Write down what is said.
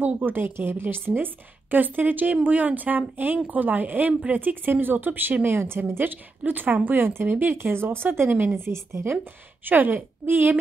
Bulgur da ekleyebilirsiniz. Göstereceğim bu yöntem en kolay, en pratik semizotu pişirme yöntemidir. Lütfen bu yöntemi bir kez olsa denemenizi isterim. Şöyle bir yemek